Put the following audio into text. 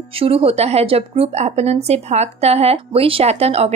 शुरू होता है जब ग्रुप एपोलन से भागता है। वही शैतान।